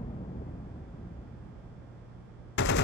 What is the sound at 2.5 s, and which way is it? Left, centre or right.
Machine gun, left.